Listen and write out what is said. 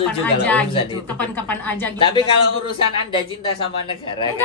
Setuju kalau urusan aja gitu. Itu. Kapan-kapan aja gitu. Tapi kalau urusan Anda cinta sama negara kan.